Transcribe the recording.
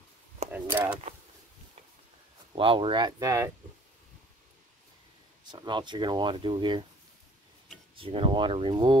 And while we're at that, something else you're going to want to do here is you're going to want to remove.